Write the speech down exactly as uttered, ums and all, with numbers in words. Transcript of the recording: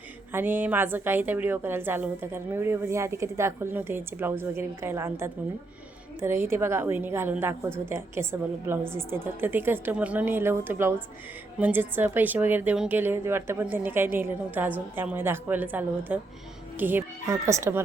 आणि माझं काही त्या व्हिडिओ करायला चालू होतं, कारण मी व्हिडिओमध्ये आधी कधी दाखवलं नव्हते यांचे ब्लाऊज वगैरे विकायला आणतात म्हणून. तर इथे बघा, वहिनी घालून दाखवत होत्या कसं ब्लाऊज दिसते. तर तर ते कस्टमरनं नेलं होतं ब्लाऊज, म्हणजेच पैसे वगैरे देऊन गेले होते वाटतं, पण त्यांनी काही नेलं नव्हतं अजून, त्यामुळे दाखवायला चालू होतं की हे कस्टमर.